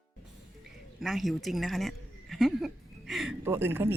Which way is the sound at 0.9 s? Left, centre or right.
Centre.